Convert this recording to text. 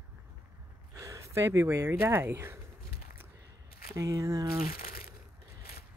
February day. And